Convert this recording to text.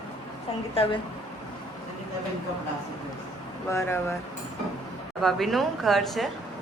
સંગીતાબેન? બરાબર. ભાભીનું ઘર છે.